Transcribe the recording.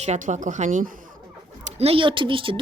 Światła, kochani. No i oczywiście.